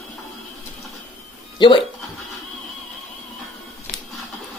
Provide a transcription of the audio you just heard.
やばい。